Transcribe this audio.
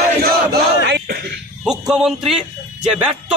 মুখ্যমন্ত্রী যে ব্যর্থ।